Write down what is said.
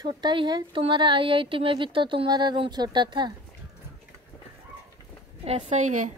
छोटा ही है तुम्हारा। आईआईटी में भी तो तुम्हारा रूम छोटा था, ऐसा ही है।